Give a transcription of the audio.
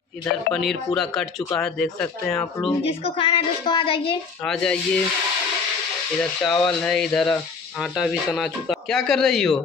इधर पनीर पूरा कट चुका है, देख सकते हैं आप लोग। जिसको खाना है दोस्तों आ जाइए, आ जाइए। इधर चावल है, इधर आटा भी सना चुका। क्या कर रही हो?